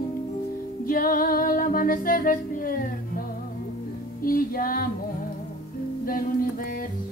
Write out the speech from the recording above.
Ya al amanecer despierto y llamo del universo.